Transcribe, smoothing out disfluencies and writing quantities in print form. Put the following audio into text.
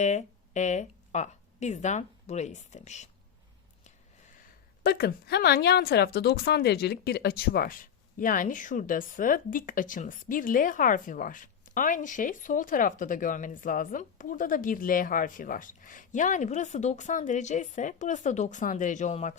E, A. Bizden burayı istemiş. Bakın hemen yan tarafta 90 derecelik bir açı var. Yani şuradası dik açımız. Bir L harfi var. Aynı şey sol tarafta da görmeniz lazım. Burada da bir L harfi var. Yani burası 90 derece ise burası da 90 derece olmak